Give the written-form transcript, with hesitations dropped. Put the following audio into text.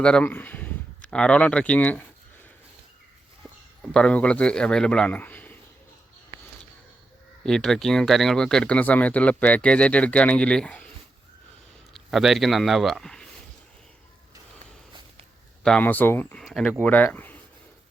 തരം ആറോളം ട്രക്കിങ് പറമ്പിക്കുളത്ത് അവൈലബിളാണ്. ഈ ട്രക്കിങ്ങും കാര്യങ്ങൾക്കൊക്കെ എടുക്കുന്ന സമയത്തുള്ള പാക്കേജായിട്ട് എടുക്കുകയാണെങ്കിൽ അതായിരിക്കും നന്നാവുക. താമസവും അതിന്റെ കൂടെ.